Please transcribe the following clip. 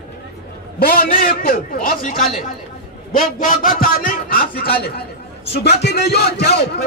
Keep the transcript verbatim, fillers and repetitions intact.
Bọ́ ní ipò, ó fi kalẹ̀. Gbogbo ọgbọ́n ta ní, á fi kalẹ̀. Ṣùgbọ́n kí ni yóò jẹ́ òpin?